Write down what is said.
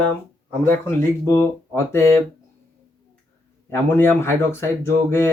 আমরা এখন লিখব, অতএব অ্যামোনিয়াম হাইড্রোক্সাইড যৌগের।